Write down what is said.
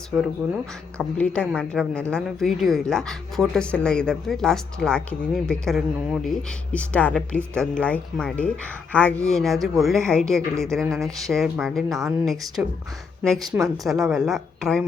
ವರೆಗೂ ಕಂಪ್ಲೀಟಾಗಿ ಮಾಡಿರೋವನ್ನೆಲ್ಲನೂ ವೀಡಿಯೋ ಇಲ್ಲ, ಫೋಟೋಸ್ ಎಲ್ಲ ಇದ್ದಾವೆ, ಲಾಸ್ಟಲ್ಲಿ ಹಾಕಿದ್ದೀನಿ, ಬೇಕಾದ್ರೆ ನೋಡಿ. ಇಷ್ಟ ಆದರೆ ಪ್ಲೀಸ್ ಒಂದು ಲೈಕ್ ಮಾಡಿ. ಹಾಗೆ ಏನಾದರೂ ಒಳ್ಳೆ ಐಡಿಯಾಗಳಿದ್ದರೆ ನನಗೆ ಶೇರ್ ಮಾಡಿ. ನಾನು ನೆಕ್ಸ್ಟ್ ಮಂತ್ಸೆಲ್ಲ ಅವೆಲ್ಲ ಟ್ರೈ.